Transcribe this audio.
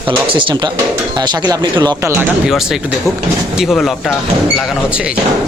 Lock সিস্টেমটা। শাকিল, আপনি একটু লকটা লাগান, ভিউয়ার্সরা একটু দেখুক কীভাবে লকটা লাগানো হচ্ছে। এই যে।